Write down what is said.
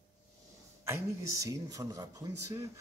Einige Szenen von Rapunzel.